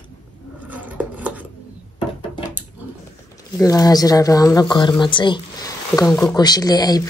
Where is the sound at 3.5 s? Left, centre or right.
Centre.